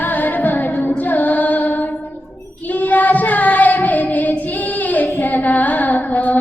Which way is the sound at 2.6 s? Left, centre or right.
Left.